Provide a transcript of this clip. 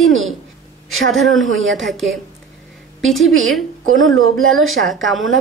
দিনই সাধারণ হইয়া থাকে। পৃথিবীর কোনো লোভ লালসা কামনা।